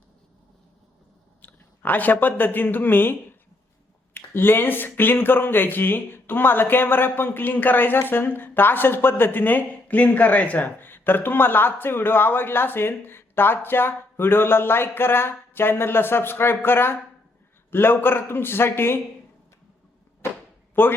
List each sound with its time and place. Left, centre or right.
1.4 s speech: left
20.8 s speech: left